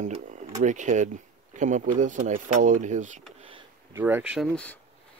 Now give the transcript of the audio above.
Rick had come up with this, and I followed his directions.